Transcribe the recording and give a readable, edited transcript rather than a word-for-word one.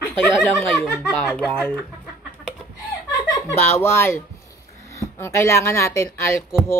Kaya lang ngayon, bawal. Bawal. Ang kailangan natin, alcohol.